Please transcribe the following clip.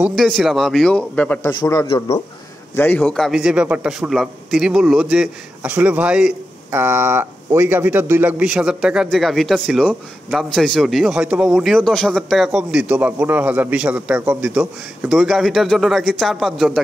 Phone দিয়েছিলাম আমিও ব্যাপারটা শোনার জন্য। যাই হোক, আমি যে ব্যাপারটা শুনলাম, তিনি বলল যে আসলে ভাই ওই গাভীটা 2,20,000 টাকার যে গাভীটা ছিল দাম চাইছে উনি, হয়তো বা উনিও 10,000 টাকা কম দিত বা 15,000 20,000 টাকা কম দিত, কিন্তু ওই গাভীটার জন্য নাকি 4-5 জন।